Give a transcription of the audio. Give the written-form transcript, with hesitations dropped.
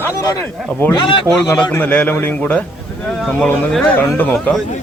അപ്പോൾ ഇപ്പോൾ നടക്കുന്ന ലേലവിളിയും കൂടെ നമ്മളൊന്ന് കണ്ടു നോക്കാം.